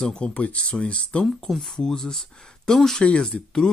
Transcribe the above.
São competições tão confusas, tão cheias de truques.